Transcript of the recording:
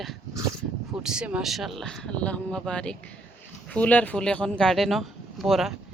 ফুটছে মাশাআল্লাহ, আল্লাহুম্মা বারিক। ফুল আর ফুল এখন গার্ডেনও ভরা।